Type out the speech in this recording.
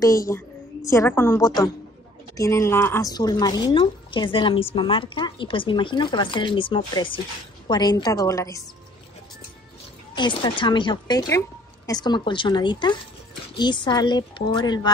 Bella. Cierra con un botón. Tienen la azul marino, que es de la misma marca, y pues me imagino que va a ser el mismo precio, $40. Esta Tommy Hilfiger es como colchonadita y sale por el